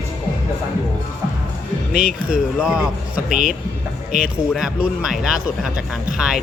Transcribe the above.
นี่คือรอก Steez A2 นะครับ รุ่นใหม่ล่าสุดนะครับ จากทางค่าย